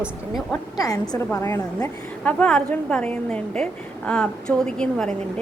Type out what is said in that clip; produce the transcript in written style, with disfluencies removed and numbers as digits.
ക്വസ്റ്റിന് ഒറ്റ ആൻസർ പറയണമെന്ന്. അപ്പോൾ അർജുൻ പറയുന്നുണ്ട്, ചോദിക്കുമെന്ന് പറയുന്നുണ്ട്.